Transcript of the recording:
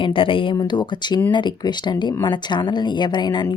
Enter అయ్యే ముందు ఒక చిన్న రిక్వెస్ట్ అండి. మన ఛానల్ని ఎవరైనా